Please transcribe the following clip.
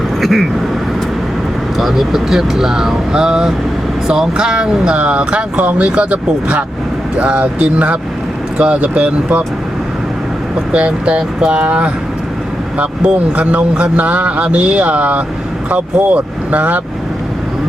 ตอนนี้ประเทศลาว สองข้างข้างคลองนี้ก็จะปลูกผัก กินนะครับ ก็จะเป็นพวก แตงแตงกวา ผักบุ้งคะนงคะน้าอันนี้ ข้าวโพดนะครับ